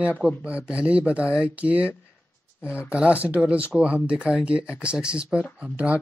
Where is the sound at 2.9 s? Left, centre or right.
Centre.